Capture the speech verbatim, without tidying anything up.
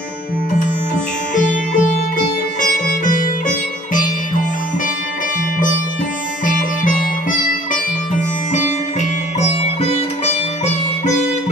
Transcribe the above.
(no speech)